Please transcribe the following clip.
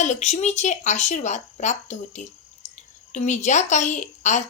लक्ष्मीचे आशीर्वाद प्राप्त होतील. तुम्ही ज्या काही